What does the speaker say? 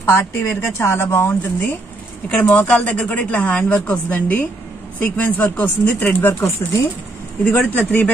Party wear గా చాలా బాగుంటుంది. ఇక్కడ మోకాల దగ్గర కూడా ఇట్లా హ్యాండ్ వర్క్ వస్తుందండి, సీక్వెన్స్ వర్క్ వస్తుంది, థ్రెడ్ వర్క్ వస్తుంది. ఇది కూడా ఇట్లా 3.